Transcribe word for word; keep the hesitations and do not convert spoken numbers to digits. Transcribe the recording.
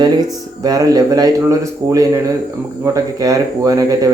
എന്തായാലും വേറെ ലെവലായിട്ടുള്ളൊരു സ്കൂൾ തന്നെയാണ്. നമുക്ക് ഇങ്ങോട്ടൊക്കെ കയറി പോകാനൊക്കെ.